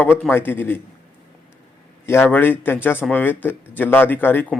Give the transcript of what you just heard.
बाबत माहिती दिली. यावेळी त्यांच्या समवेत जिल्हाधिकारी.